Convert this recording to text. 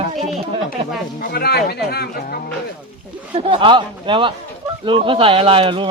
เข้ามาได้ไม่ได้ห้ามครับเข้ามาเลย เอาแล้วว่าลุงเขาใส่อะไรล่ะลุง